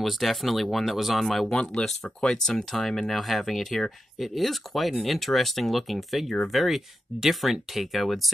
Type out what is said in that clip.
Was definitely one that was on my want list for quite some time, and now having it here, it is quite an interesting looking figure, a very different take, I would say.